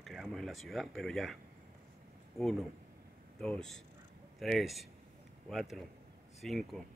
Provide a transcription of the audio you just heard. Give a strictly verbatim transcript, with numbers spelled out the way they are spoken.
Quedamos en la ciudad, pero ya. Uno, dos, tres, cuatro, cinco.